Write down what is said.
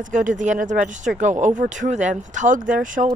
Go to the end of the register, go over to them, tug their shoulder.